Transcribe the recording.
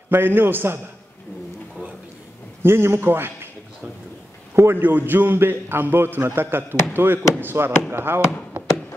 Maeneo 7. Nyinyi mko wapi? Huo ndio ujumbe ambao tunataka tutoe kwenye swala la kahawa.